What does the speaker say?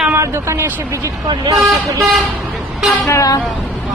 আমার দোকানে এসে ভিজিট করলে আশা করি আপনারা।